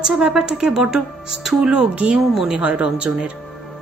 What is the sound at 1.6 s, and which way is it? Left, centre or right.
Speech, right.